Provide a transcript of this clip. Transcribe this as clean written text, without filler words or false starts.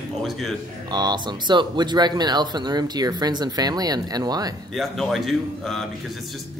Always good. Awesome. So would you recommend Elephant in the Room to your friends and family, and why? Yeah, no, I do, because it's just